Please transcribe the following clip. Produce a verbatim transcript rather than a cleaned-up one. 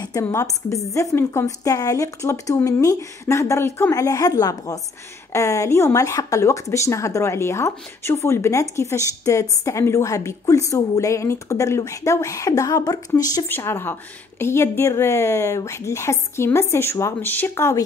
مهتمة parce que بزاف منكم في التعاليق طلبتوا مني نهضر لكم على هاد la brosse. آه اليوم الحق الوقت باش نهضروا عليها. شوفوا البنات كيفاش تستعملوها بكل سهولة، يعني تقدر الوحدة وحدها برك تنشف شعرها. هي دير آه واحد الحس كيما سيشوار، ماشي قوي.